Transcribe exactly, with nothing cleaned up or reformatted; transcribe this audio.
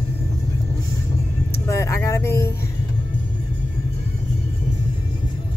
But I gotta be.